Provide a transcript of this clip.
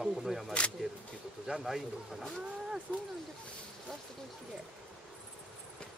この山見てるっていうことじゃないのかな。ああ、そうなんです。わ、すごい綺麗。